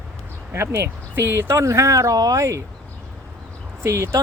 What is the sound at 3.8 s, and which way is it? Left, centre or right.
Speech, right.